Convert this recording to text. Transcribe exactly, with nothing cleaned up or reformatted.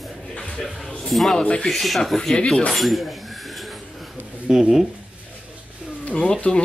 Мало таких сетапов я видел. Угу. Ну вот у меня.